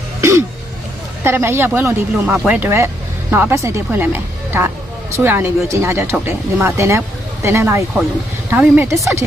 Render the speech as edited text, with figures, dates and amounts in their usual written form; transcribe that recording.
တရမကြီးကဘွဲလွန်ဒီပလိုမာဘွဲအတွက်နော်အပတ်စဉ်တွေဖွင့်လိုက်မယ်ဒါအစိုးရကနေပြီးကြေညာချက်ထုတ်တယ်ဒီမှာတင်တဲ့သားတွေခေါ်ယူဒါပေမဲ့တစ်ဆက်တည်း။